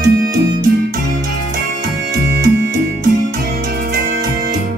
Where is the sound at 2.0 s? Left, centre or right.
Right.